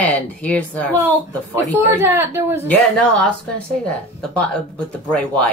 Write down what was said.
And here's the funny thing. Before that, there was a Yeah, no, I was going to say that. With the Bray Wyatt.